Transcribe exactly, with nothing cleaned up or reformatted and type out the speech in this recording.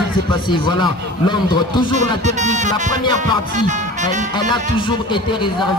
C'est passé, voilà, Londres, toujours la technique, la première partie, elle, elle a toujours été réservée.